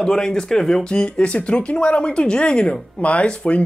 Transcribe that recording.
Ainda escreveu que esse truque não era muito digno, mas foi.